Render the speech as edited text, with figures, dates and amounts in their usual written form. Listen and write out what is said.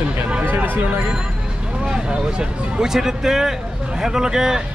কেন? ওই সাইডে ছিল না আগে? ওই সাইডেতে হ্যাঁ।